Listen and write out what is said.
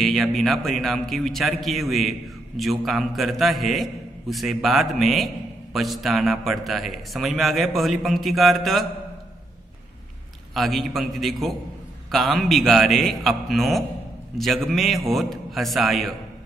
या बिना परिणाम के विचार किए हुए जो काम करता है उसे बाद में पछताना पड़ता है। समझ में आ गया पहली पंक्ति का अर्थ? आगे की पंक्ति देखो, काम बिगारे अपनो जग में होत हसाय।